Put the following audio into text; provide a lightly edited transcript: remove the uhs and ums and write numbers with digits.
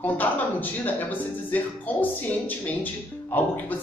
Contar uma mentira é você dizer conscientemente algo que você